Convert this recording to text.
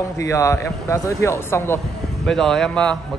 Thì em cũng đã giới thiệu xong rồi. Bây giờ em mời.